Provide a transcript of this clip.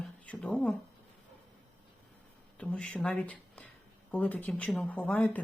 Чудово, тому що навіть коли таким чином ховаєте,